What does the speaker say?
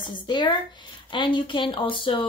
Is there, and you can also